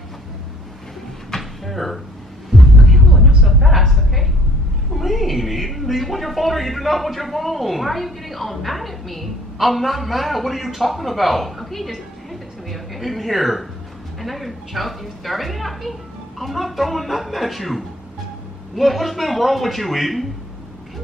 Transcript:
Here. Okay, well, not so fast, okay? What do you mean, Eden? Do you want your phone or you do not want your phone? Why are you getting all mad at me? I'm not mad. What are you talking about? Okay, just hand it to me, okay? In here. And now you're throwing it at me? I'm not throwing nothing at you. What's been wrong with you, Eden?